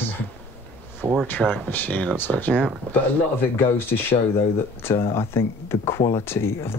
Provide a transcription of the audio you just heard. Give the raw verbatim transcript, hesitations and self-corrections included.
Four-track machine of such. Yeah. But a lot of it goes to show, though, that uh, I think the quality of